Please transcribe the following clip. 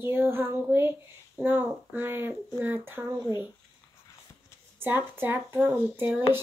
You hungry? No, I am not hungry. Zap, zap, boom, delicious.